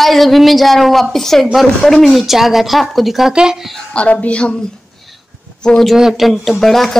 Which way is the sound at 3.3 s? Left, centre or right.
Centre.